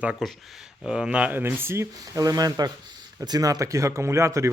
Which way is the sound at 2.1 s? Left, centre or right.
Right.